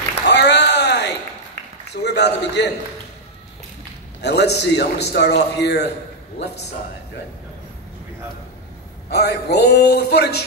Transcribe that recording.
All right, so we're about to begin. And let's see, I'm gonna start off here, left side, right? All right, roll the footage.